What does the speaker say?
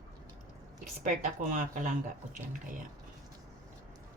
Expert ako, mga kalangga ko dyan, kaya.